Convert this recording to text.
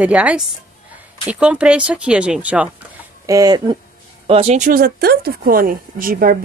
Materiais. E comprei isso aqui, gente, ó. A gente usa tanto cone de